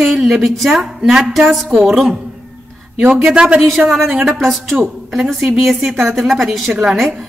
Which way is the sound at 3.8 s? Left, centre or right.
Centre.